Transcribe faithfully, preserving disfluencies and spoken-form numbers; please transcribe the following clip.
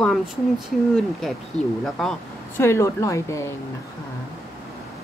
ความชุ่มชื่นแก่ผิวแล้วก็ช่วยลดรอยแดงนะคะ